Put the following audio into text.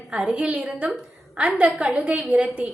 அருகில் இருந்தும் அந்த கழுகை விரட்டி.